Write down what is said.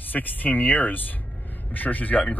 16 years. I'm sure she's gotten